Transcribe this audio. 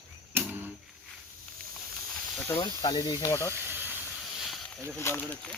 তো চলুন, চালিয়ে দিয়েছি মোটর। এই দেখুন জল বেরোচ্ছে।